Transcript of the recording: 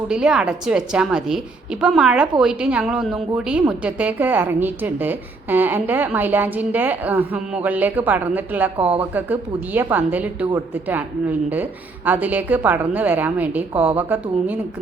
ചൂടിൽ അടച്ചു വെച്ചാൽ മതി. ഇപ്പം മഴ പോയിട്ട് ഞങ്ങളൊന്നും കൂടി മുറ്റത്തേക്ക് ഇറങ്ങിയിട്ടുണ്ട്. എന്റെ മൈലാഞ്ചിന്റെ മുകളിലേക്ക് പടർന്നിട്ടുള്ള കോവക്കക്ക് പുതിയ പന്തലിട്ട് കൊടുത്തിട്ടുണ്ട്. അതിലേക്ക് പടർന്ന് വരാൻ വേണ്ടി കോവക്ക തൂങ്ങി നിൽക്കുന്ന.